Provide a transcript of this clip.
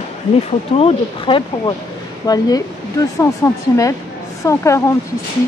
Les photos de près pour, vous voyez, 200 cm, 140 ici.